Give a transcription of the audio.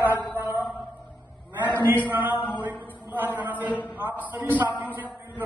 मैं तनीष राणा, मोरी पंचकूला, हरियाणा से आप सभी साथियों से अपील।